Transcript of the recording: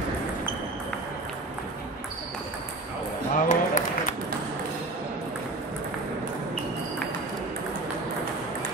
Bravo.